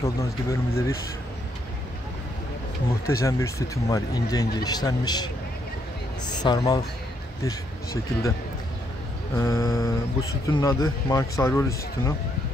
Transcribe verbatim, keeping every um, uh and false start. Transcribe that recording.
Olduğunuz gibi önümüzde bir muhteşem bir sütun var. İnce ince işlenmiş sarmal bir şekilde. Ee, bu sütunun adı Marcus Aurelius sütunu.